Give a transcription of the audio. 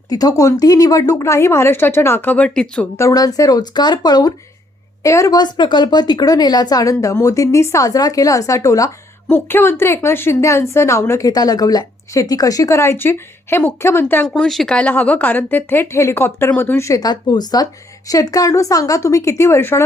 तिथं कोणतीही निवडणूक नाही. महाराष्ट्राच्या नाकावर टिचून तरुणांचे रोजगार पळवून एअरबस प्रकल्प तिकडं नेल्याचा आनंद मोदींनी साजरा केला, असा टोला मुख्यमंत्री एकनाथ शिंदे यांचं नाव न घेता लगवलाय. शेती कशी करायची हे मुख्यमंत्र्यांकडून शिकायला हवं, कारण ते थेट हेलिकॉप्टरमधून शेतात पोहोचतात. शेतकऱ्यांनो, सांगा, तुम्ही किती वर्षांना